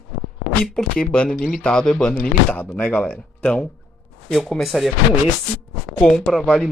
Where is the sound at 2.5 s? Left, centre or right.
Left.